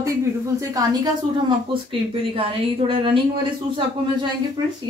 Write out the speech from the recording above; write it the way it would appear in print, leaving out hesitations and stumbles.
बहुत ही ब्यूटीफुल से कानी का सूट हम आपको स्क्रीन पे दिखा रहे हैं। ये थोड़ा रनिंग वाले सूट्स आपको मिल जाएंगे फ्रेंड्स।